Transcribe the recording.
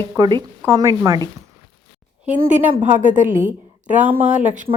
ಕೊಡಿ, ಕಾಮೆಂಟ್ ಮಾಡಿ. ಹಿಂದಿನ ಭಾಗದಲ್ಲಿ ರಾಮ ಲಕ್ಷ್ಮಣ.